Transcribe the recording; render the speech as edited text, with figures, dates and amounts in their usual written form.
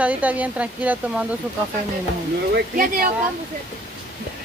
Bien tranquila tomando su café, miren. Ya te.